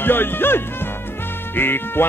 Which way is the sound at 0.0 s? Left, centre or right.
Left.